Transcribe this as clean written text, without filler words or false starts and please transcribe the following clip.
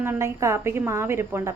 എന്നുണ്ടെങ്കിൽ കാപ്പിക്ക് മാവിരിപ്പുണ്ട്.